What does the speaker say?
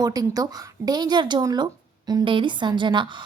ఓటింగ్తో danger జోన్లో ఉండేది సంజన.